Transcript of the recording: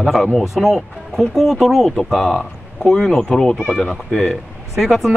だからもうここを撮ろうとかこういうのを撮ろうとかじゃなくて、生活の